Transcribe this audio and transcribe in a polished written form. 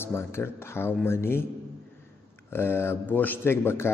باسمان کرد how many بۆ شتێک.